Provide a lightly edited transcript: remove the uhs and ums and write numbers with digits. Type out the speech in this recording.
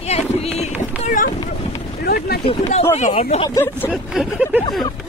यहाँ फेरि यस्तो रफ रोडमा चाहिँ कुदाउँदै।